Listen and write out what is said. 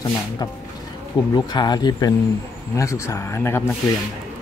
สนานกับ กลุ่มลูกค้าที่เป็นนักศึกษานะครับนักเรียน